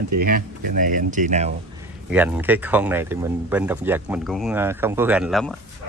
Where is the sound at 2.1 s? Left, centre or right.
Centre.